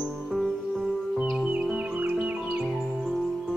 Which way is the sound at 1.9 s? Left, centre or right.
Right.